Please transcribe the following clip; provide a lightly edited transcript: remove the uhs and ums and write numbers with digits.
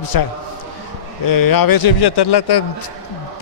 Dobře. Já věřím, že tenhle ten